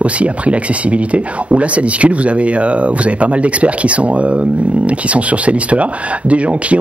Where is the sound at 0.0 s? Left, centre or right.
Right.